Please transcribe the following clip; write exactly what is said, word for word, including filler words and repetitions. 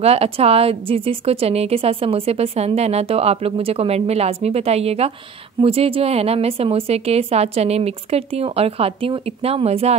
अच्छा, जिस जिसको चने के साथ समोसे पसंद है ना, तो आप लोग मुझे कमेंट में लाजमी बताइएगा। मुझे जो है ना, मैं समोसे के साथ चने मिक्स करती हूँ और खाती हूँ, इतना मज़ा।